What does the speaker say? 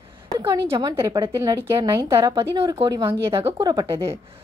ஷாருக்கானின் ஜவான் திரைப்படத்தில் நடிக்க நயன்தாரா 11 கோடி வாங்கியதாக கூறப்பட்டது.